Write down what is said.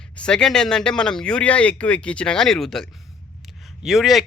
Second ఏంటంటే మనం urea ఎక్కువ ఎక్కించినా కానీ ఇరుగుతుంది. యూరియా.